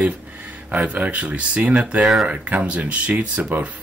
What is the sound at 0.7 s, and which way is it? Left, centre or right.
Speech, right.